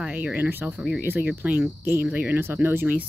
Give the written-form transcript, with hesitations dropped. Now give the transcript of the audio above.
Your inner self, or it's like you're playing games. Like your inner self knows you ain't.